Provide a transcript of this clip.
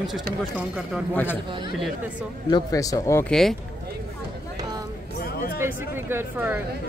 System को strong करता है और बोन हेल्थ के लिए। Look peso, okay. It's basically good for